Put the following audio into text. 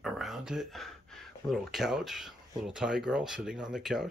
Around it, little couch, little Thai girl sitting on the couch.